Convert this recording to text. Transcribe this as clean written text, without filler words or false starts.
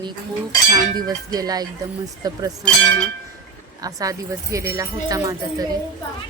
आणि खूप छान दिवस गेला, एकदम मस्त प्रसन्न असा दिवस गेलेला होता माझा तरी.